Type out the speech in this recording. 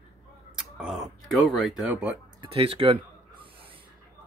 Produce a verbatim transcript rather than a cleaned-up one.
Uh, go right though, but it tastes good.